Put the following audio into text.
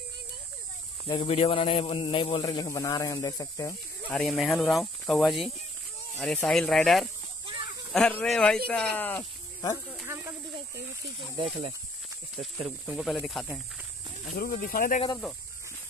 देखो वीडियो बनाने नहीं बोल रहे लेकिन बना रहे हैं हम, देख सकते हो। अरे ये मेहन उरांव कौवा जी, अरे साहिल राइडर, अरे भाई साहब हाँ? हमको भी दिखाई, देख ले, तुमको पहले दिखाते हैं, शुरू तो दिखाने देगा तब तो।